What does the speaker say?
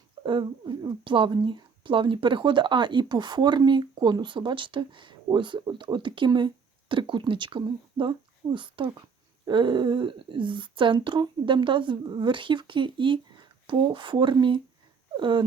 Плавні переходи, і по формі конуса, бачите? Ось от такими трикутничками. Да? Ось так. З центру йдемо, да, з верхівки і по формі.